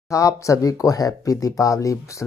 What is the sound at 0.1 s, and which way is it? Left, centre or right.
Speech, left.